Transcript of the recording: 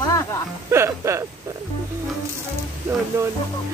มากอ่ะ นนน